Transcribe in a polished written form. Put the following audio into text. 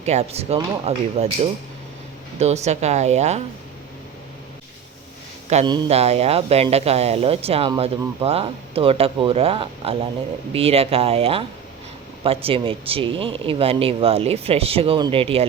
Capsicum అవి ఇవ్వద్దు. దోసకాయ, కందాయ, బెండకాయలు, చామదుంప, తోటకూర, అలానే బీరకాయ, పచ్చిమిర్చి ఇవన్నీ ఇవ్వాలి. ఫ్రెష్గా ఉండేటివి.